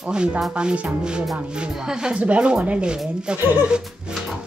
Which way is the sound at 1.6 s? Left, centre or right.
Centre.